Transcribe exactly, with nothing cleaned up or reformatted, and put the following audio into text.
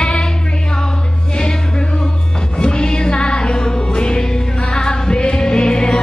Angry on the tin roof, we lie awake in my bed.